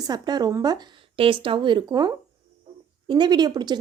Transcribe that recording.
சாப்பிட்டா ரொம்ப டேஸ்ட்டாகவும் இருக்கும். இந்த வீடியோ பிடிச்சிருந்தா.